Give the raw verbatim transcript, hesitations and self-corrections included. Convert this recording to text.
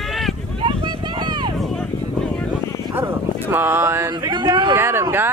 Come on. Get him, guys.